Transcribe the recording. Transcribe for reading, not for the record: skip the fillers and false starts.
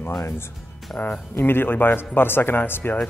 Lines. Immediately bought a second SPI.